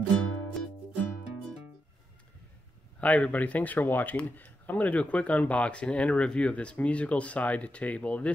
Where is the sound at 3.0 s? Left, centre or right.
Left.